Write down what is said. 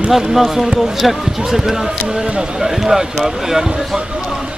Bunlar bundan sonra da olacaktır. Kimse garantisini veremez. Ya illa ki abi de yani ufak.